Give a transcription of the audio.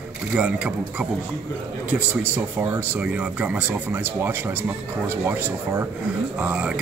We've gotten a couple gift suites so far. So, you know, I've got myself a nice watch, nice Michael Kors watch so far.